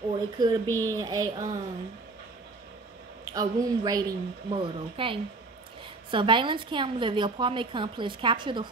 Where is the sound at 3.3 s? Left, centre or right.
Centre.